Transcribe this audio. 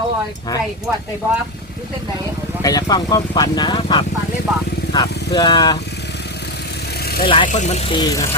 ใส่ขวดใส่บ่คือจังได ก็อยากฟังความฝันนะครับ ฝันเลยบ่ ครับ เพื่อหลายๆคนมันตีนะครั